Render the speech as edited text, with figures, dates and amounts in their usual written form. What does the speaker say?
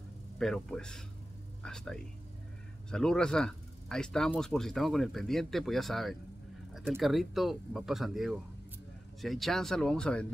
Pero pues, hasta ahí. Salud, raza. Ahí estamos, por si estamos con el pendiente, pues ya saben. Ahí está el carrito, va para San Diego. Si hay chance, lo vamos a vender.